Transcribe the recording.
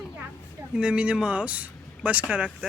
Yine Minnie Mouse. Baş karakter.